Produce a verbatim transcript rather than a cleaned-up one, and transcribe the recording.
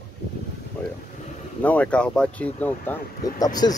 Olha, não é carro batido, não, tá? Ele tá precisando.